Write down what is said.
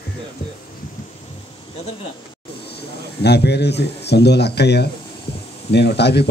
నా పేరు సందోల అక్కయ్య. నేను టాపీ.